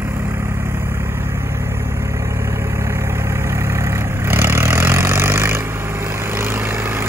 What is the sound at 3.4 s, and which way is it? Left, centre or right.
Vehicle, right.